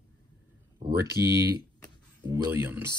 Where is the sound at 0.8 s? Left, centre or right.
Right.